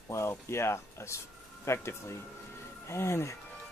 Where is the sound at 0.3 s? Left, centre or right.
Left.